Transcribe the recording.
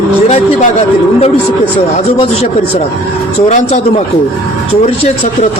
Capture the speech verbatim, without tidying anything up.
जिरायती भागातील उंडवडी सुपेसह आजूबाजूच्या परिसरात चोरांचा धुमाकूळ, चोरीचे सत्र.